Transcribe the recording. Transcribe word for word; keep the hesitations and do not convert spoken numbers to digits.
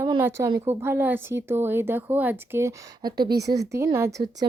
কেমন আছো? আমি খুব ভালো আছি। তো এই দেখো, আজকে একটা বিশেষ দিন। আজ হচ্ছে।